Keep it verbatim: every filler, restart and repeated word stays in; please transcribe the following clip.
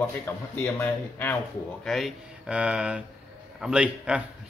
Qua cái cổng hát đê em i out của cái uh, âm ly ha.